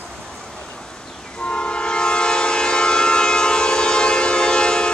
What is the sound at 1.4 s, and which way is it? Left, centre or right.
Train, centre.